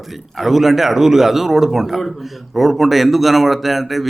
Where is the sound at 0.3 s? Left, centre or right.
Centre.